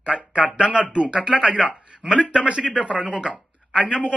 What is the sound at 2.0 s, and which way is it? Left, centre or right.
Speech, right.